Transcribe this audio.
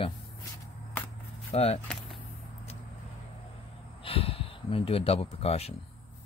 But I'm going to do a double precaution.